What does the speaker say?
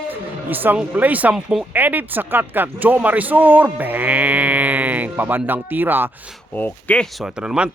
Isang play, 10 edit sa Katkat. Joe Marisur. Bang! Pabandang tira. Okay, so ito na naman.